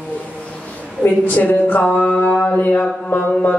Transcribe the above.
මෙච්චර කාලයක් මං.